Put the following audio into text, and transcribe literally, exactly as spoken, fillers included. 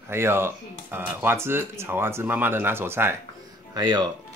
还有呃花枝炒花枝，妈妈的拿手菜，还有。